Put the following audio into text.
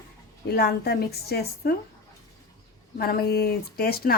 ఇలా అంతా మిక్స్ చేస్తూ మనం ఈ టేస్ట్ని.